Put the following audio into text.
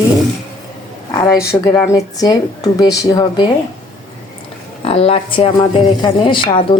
250 গ্রামের চেয়ে একটু বেশি হবে। আর লাগছে আমাদের এখানে স্বাদ।